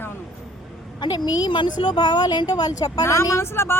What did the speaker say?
అవును. అంటే మీ మనసులో భావాలు ఏంటో వాళ్ళు చెప్పాలని. నా మనసులో.